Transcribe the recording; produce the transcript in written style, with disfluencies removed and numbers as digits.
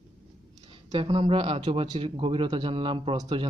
তো এখন আমরা চৌবাচ্চার গভীরতা জানলাম, প্রস্থ জানলাম।